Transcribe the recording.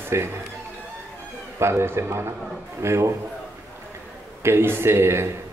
Hace par de semanas nuevo, que dice: